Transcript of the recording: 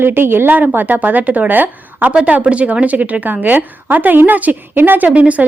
சொல்லிட்டு எல்லாரும் பார்த்தா பதட்டத்தோட அப்பத்தா பிடிச்சி கவனிச்சுக்கிட்டு இருக்காங்க. ஆத்தா என்னாச்சு என்னாச்சு அப்படின்னு சொல்லி.